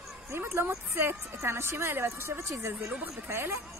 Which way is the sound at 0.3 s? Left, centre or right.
Right.